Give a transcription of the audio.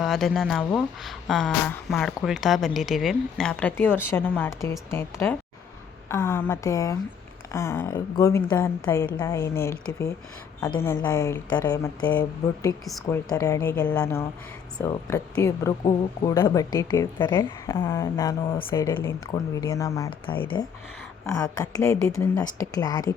ಅದನ್ನು ನಾವು ಮಾಡ್ಕೊಳ್ತಾ ಬಂದಿದ್ದೀವಿ. ಪ್ರತಿ ವರ್ಷವೂ ಮಾಡ್ತೀವಿ ಸ್ನೇಹಿತರೆ. ಮತ್ತು ಗೋವಿಂದ ಅಂತ ಎಲ್ಲ ಏನು ಹೇಳ್ತೀವಿ ಅದನ್ನೆಲ್ಲ ಹೇಳ್ತಾರೆ. ಮತ್ತು ಬೊಟ್ಟಿಕ್ಕಿಸ್ಕೊಳ್ತಾರೆ ಹಣೆಗೆಲ್ಲನೂ. ಸೊ ಪ್ರತಿಯೊಬ್ಬರಿಗೂ ಕೂಡ ಬಟ್ಟಿಟ್ಟಿರ್ತಾರೆ. ನಾನು ಸೈಡಲ್ಲಿ ನಿಂತ್ಕೊಂಡು ವೀಡಿಯೋನ ಮಾಡ್ತಾಯಿದ್ದೆ. ಕತ್ತಲೆ ಇದ್ದಿದ್ದರಿಂದ ಅಷ್ಟು ಕ್ಲಾರಿಟಿ.